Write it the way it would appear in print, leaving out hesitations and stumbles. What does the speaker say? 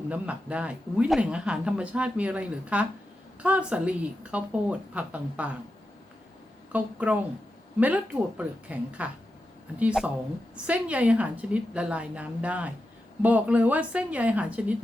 น้ำหนักได้ อุ้ยแหล่งอาหารธรรมชาติมีอะไรเหรือคะ ข้าวสาลีข้าวโพด ผักต่างๆ ข้าวกล้อง เมล็ดถั่วเปลือกแข็งค่ะ อันที่สองเส้นใยอาหารชนิดละลายน้ำได้ บอกเลยว่าเส้นใยอาหารชนิด